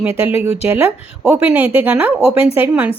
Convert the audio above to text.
మెథడ్లో యూజ్ చేయాలి. ఓపెన్ అయితే కన్నా ఓపెన్ సైడ్ మన.